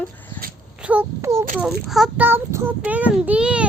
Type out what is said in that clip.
Top buldum. Hatta bu top benim değil.